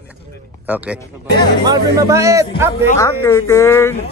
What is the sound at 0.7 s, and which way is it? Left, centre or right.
A man's voice, centre.